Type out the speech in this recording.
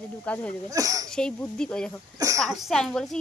দু কাজ হয়ে যাবে, সেই বুদ্ধি করে দেখো পারছে। আমি বলেছি।